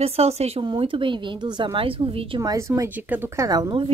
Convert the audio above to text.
Pessoal, sejam muito bem-vindos a mais um vídeo, mais uma dica do canal. No